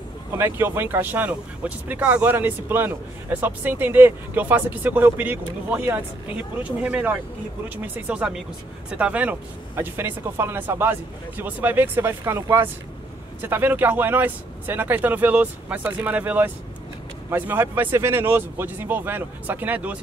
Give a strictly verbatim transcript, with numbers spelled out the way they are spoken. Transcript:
Como é que eu vou encaixando? Vou te explicar agora nesse plano. É só pra você entender que eu faço aqui você correr o perigo. Não vou rir antes. Quem ri por último ri melhor. Quem ri por último ri sem seus amigos. Você tá vendo a diferença que eu falo nessa base? Que você vai ver que você vai ficar no quase. Você tá vendo que a rua é nós? Você é na Caetano Veloso, mas sozinho, mas não é veloz. Mas meu rap vai ser venenoso, vou desenvolvendo. Só que não é doce.